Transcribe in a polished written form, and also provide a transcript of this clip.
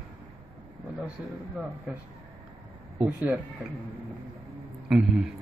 المدرسة لا كاش كلشي يعرف.